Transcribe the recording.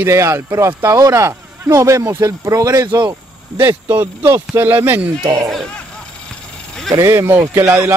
Ideal, pero hasta ahora no vemos el progreso de estos dos elementos. Creemos que la